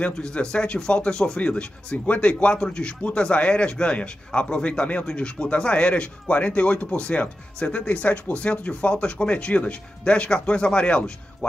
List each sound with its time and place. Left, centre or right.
0.0 s speech: centre